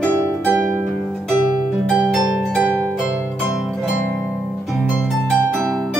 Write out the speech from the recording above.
(no speech)